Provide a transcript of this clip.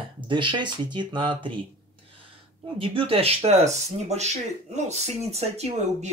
D6 летит на A3. Ну, дебют, я считаю, с небольшой, ну, с инициативой у